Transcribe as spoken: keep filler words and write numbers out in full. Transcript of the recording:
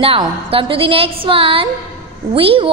Now come to the next one. We